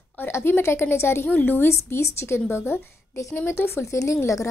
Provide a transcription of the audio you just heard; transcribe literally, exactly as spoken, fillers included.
और अभी मैं ट्राई करने जा रही हूँ लुइस बीस चिकन बर्गर। देखने में तो फुलफिलिंग लग रहा।